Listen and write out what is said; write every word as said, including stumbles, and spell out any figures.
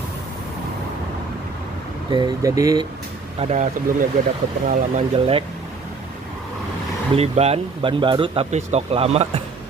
Oke, jadi ada sebelumnya gue dapet pengalaman jelek beli ban, ban baru tapi stok lama.